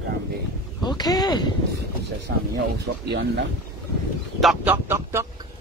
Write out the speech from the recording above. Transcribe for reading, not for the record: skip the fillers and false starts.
Okay. There's some house up yonder. Duck, duck, duck, duck.